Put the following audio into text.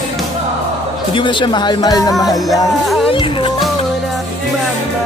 Hindi mo na siya mahal, mahal na mahal lang.